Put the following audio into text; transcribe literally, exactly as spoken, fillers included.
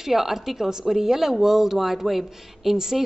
Vir jou artikels oor die hele World Wide Web en sê.